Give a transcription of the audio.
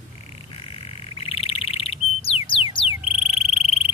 (no speech)